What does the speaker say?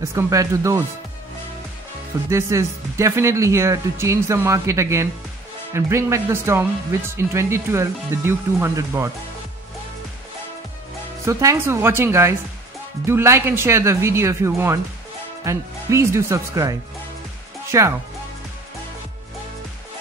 As compared to those. So this is definitely here to change the market again and bring back the storm which in 2012 the Duke 200 bought. So thanks for watching, guys. Do like and share the video if you want, and please do subscribe. Ciao.